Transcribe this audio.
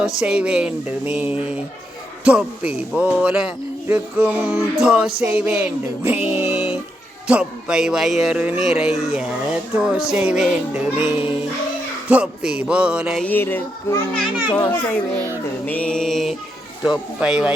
தோசை வேண்டுமே, தொப்பி போல இருக்கும் தோசை வேண்டுமே, தொப்பை வயிறு நிறைய தோசை வேண்டுமே, தொப்பி போல இருக்கும் தோசை வேண்டுமே, தொப்பை.